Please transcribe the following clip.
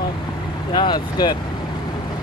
Yeah, it's good.